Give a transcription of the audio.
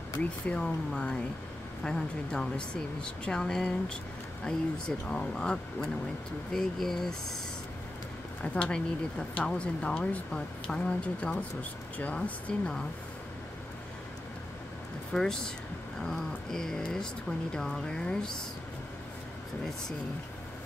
Refill my $500 savings challenge. I used it all up when I went to Vegas. I thought I needed $1,000, but $500 was just enough. The first is $20. So let's see.